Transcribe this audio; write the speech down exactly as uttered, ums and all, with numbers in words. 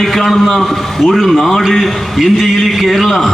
കാണുന്ന ഒരു നാട് ഇന്ത്യയിൽ കേരള.